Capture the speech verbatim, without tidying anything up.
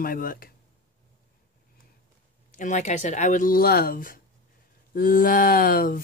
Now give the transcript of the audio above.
My book. And like I said, I would love, love.